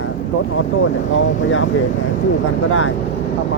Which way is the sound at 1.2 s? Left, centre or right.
Left.